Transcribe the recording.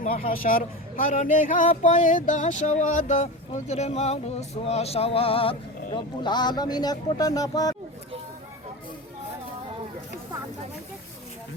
মাহাশার হর নেহা পয়দা সওয়াদ হুজরে মাউরুস ওয়া সাওয়াদ। রব্বুল আলামিন এক ফোঁটা নাপাক।